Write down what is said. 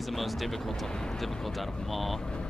The most difficult out of them all.